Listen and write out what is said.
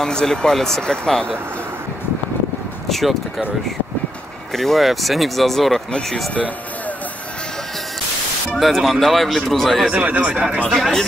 Самом деле палится как надо. Четко, короче. Кривая, вся не в зазорах, но чистая. Да, Диман, давай в литру заедем. Давай, давай, давай.